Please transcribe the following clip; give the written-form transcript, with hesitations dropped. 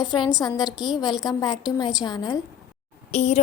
Friends అందరికీ welcome back to my channel. ఈ